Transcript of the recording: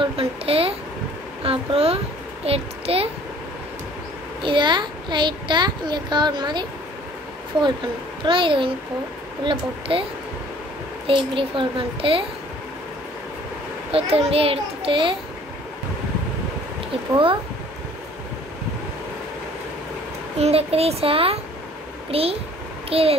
பண்ணிட்டு அப்புறம் எடுத்துட்டு இதை லைட்டாக இங்கே கவர் மாதிரி ஃபோல்ட் பண்ணணும். அப்புறம் இதை உள்ளே போட்டு இதை இப்படி ஃபோல்ட் பண்ணிட்டு அப்புறம் திரும்பி எடுத்துட்டு இப்போது இந்த க்ரீஸை இப்படி கீழே.